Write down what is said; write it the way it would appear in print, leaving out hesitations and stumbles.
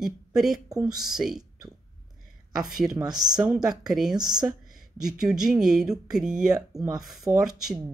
E preconceito. Afirmação da crença de que o dinheiro cria uma forte